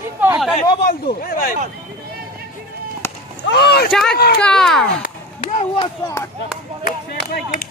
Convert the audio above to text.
একটা no ball তো। চাক্কা। ये हुआ शॉट।